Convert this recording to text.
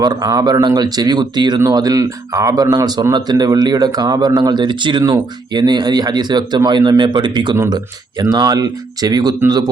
അവർ ആഭരണങ്ങൾ ചെവി കുത്തിയിരുന്നു, അതിൽ ആഭരണങ്ങൾ സ്വർണത്തിന്റെ വെള്ളിയുടെ ആഭരണങ്ങൾ ധരിച്ചിരുന്നു എന്ന് ഈ ഹദീസ് വ്യക്തമായി നമ്മെ പഠിപ്പിക്കുന്നുണ്ട്. എന്നാൽ ചെവി കുത്തുന്നത്.